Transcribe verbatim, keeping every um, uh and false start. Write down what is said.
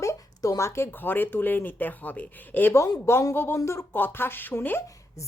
তোমাকে ঘরে তুলে নিতে হবে। এবং বঙ্গবন্ধুর কথা শুনে।